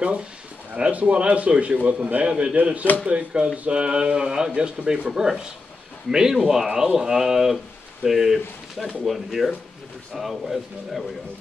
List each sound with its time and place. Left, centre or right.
0.7 s a man's voice: right; by 11.1 s centre